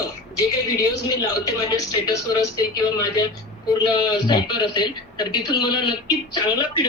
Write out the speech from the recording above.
जे काही व्हिडिओज मी लावते माझ्या स्टेटसवर असतील किंवा माझ्या पूर्ण साईटवर असेल, तर तिथून मला नक्कीच चांगला फीडबॅक.